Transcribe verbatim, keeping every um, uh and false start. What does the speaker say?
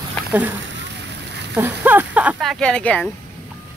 Back in again.